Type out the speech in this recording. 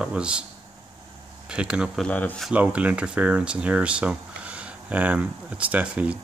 That was picking up a lot of local interference in here, so it's definitely